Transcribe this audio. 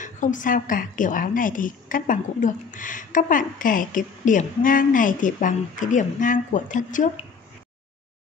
Không sao cả, kiểu áo này thì cắt bằng cũng được. Các bạn kẻ cái điểm ngang này thì bằng cái điểm ngang của thân trước.